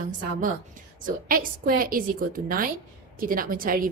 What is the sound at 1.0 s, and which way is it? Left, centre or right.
A woman's voice, right.